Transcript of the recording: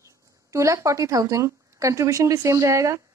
2,40,000, contribution भी same रहेगा।